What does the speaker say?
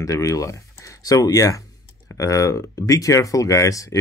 the real life. So yeah, be careful, guys.